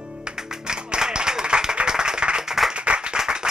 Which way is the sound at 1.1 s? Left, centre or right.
Right.